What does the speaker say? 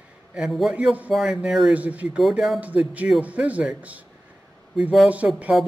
And what you'll find there is if you go down to the geophysics, we've also